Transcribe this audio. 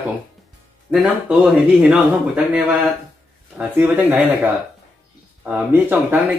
ผม แนะนำตัวให้พี่ให้น้องเฮารู้จักแหน่ว่าชื่อว่าจั่งใด แล้วก็มีช่องทางใน